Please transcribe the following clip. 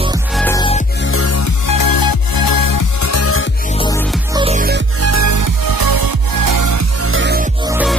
(no speech)